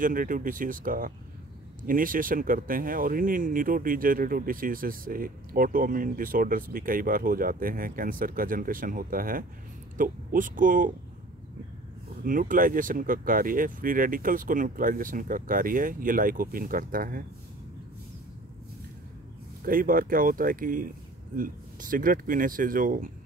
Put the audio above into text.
Degenerative disease का initiation करते हैं और इन्हीं neuro degenerative disease से auto immune disorders भी कई बार हो जाते हैं, कैंसर का जनरेशन होता है। तो उसको न्यूट्रलाइजेशन का कार्य, फ्री रेडिकल्स को न्यूट्रलाइजेशन का कार्य ये लाइकोपीन करता है। कई बार क्या होता है कि सिगरेट पीने से जो